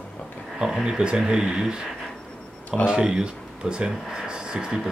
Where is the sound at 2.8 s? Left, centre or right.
Centre.